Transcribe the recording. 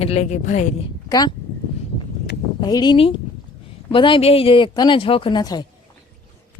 એટલે કે ભરાઈ રહે કા ભાઈડીની બધાય બેસી જાય, એક તને જ હક ન થાય.